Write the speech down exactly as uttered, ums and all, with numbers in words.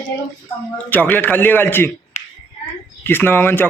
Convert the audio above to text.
Chocolate खाल्ली आहे कालची? कृष्णा मामान.